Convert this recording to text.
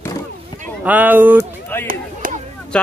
Out.